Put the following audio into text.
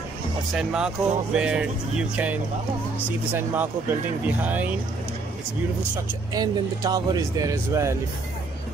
Of San Marco, where you can see the San Marco building behind. It's a beautiful structure, and then the tower is there as well. If